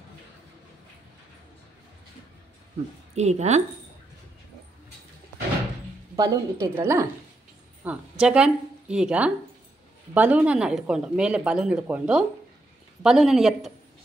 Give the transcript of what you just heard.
ಈಗ ಬಲೂನ್ ಇಟ್ಟಿದ್ರಲ್ಲ, ಹಾಂ ಜಗನ್, ಈಗ ಬಲೂನನ್ನು ಹಿಡ್ಕೊಂಡು ಮೇಲೆ ಬಲೂನ್ ಹಿಡ್ಕೊಂಡು ಬಲೂನನ್ನು ಎತ್ತು.